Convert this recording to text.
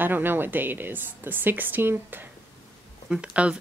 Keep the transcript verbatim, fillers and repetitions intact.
I don't know what day it is. The sixteenth of